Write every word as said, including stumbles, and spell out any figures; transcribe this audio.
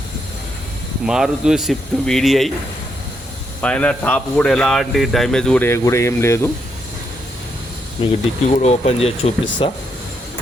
Maruti Swift VDI. పైన top కూడా ఎలాంటి డ్యామేజ్ కూడా ఏ కూడా ఏం లేదు. మీకు డిక్కీ కూడా ఓపెన్ చేసి చూపిస్తా.